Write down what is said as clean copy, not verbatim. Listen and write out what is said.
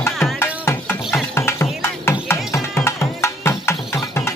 ஆடும் தண்ணியில ஏதாவணி.